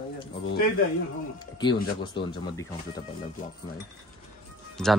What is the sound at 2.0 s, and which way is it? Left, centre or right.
Speech, centre.